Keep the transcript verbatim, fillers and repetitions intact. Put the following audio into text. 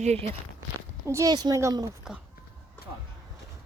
Gdzie jest mega mrówka?